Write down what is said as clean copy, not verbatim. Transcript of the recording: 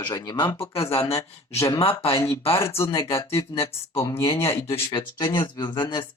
Mam pokazane, że ma pani bardzo negatywne wspomnienia i doświadczenia związane z